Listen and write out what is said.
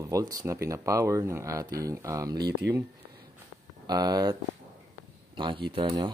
Volts na pinapower ng ating lithium. At nakikita nyo,